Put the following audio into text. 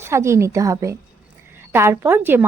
সাজিয়ে নিতে হবে। তারপর যে